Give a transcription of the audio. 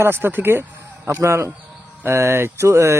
রাস্তা থেকে আপনার।